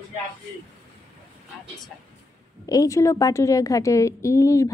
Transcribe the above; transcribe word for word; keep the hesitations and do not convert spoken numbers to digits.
আচ্ছা। এই ছিল পাটুরিয়া ঘাটের ইলিশ।